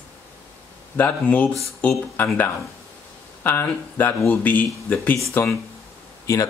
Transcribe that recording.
that moves up and down, and that will be the piston in a